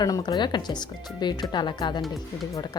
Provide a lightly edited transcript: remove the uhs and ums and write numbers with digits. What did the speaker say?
రెండు ముక్కలుగా కట్ చేసుకోవచ్చు. బీట్రూట్ అలా కాదండి, ఇది ఉడక.